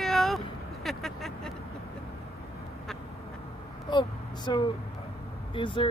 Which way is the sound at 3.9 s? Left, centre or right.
Centre.